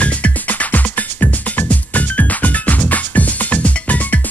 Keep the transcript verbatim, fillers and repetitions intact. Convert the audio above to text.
(no speech)